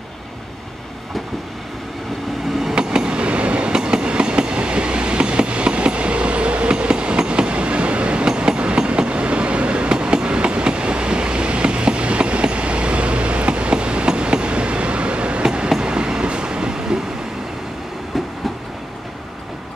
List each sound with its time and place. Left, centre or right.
2.7 s train: right